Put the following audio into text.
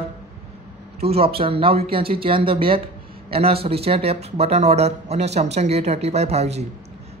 Choose option. Now you can see change the back and reset apps button order on a Samsung A35 5G.